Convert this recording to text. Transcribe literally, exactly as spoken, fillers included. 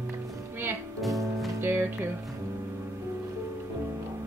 Yeah, dare to.